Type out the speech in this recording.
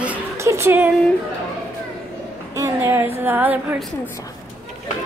Kitchen. And there's the other parts and stuff.